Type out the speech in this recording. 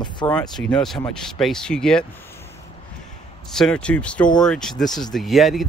The front, so you notice how much space you get. Center tube storage. This is the Yeti.